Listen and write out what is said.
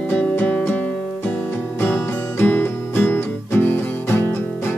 (no speech)